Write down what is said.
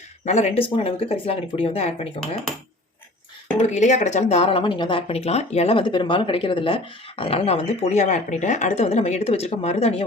நல்லா 2 ஸ்பூன் அளவுக்கு கரிசலாங்கண்ணி பொடியை வந்து ஆட் பண்ணிக்கோங்க. உங்களுக்கு இலையாக கிடைச்சாலும் தாராளமாக நீங்கள் வந்து ஆட் பண்ணிக்கலாம். இலை வந்து பெரும்பாலும் கிடைக்கிறதில்ல, அதனால் நான் வந்து பொடியாகவே ஆட் பண்ணிட்டேன். அடுத்து வந்து நம்ம எடுத்து வச்சிருக்க மருதாணியை